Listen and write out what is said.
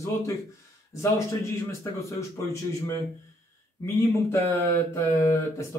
Złotych. Zaoszczędziliśmy z tego, co już policzyliśmy, minimum te 100.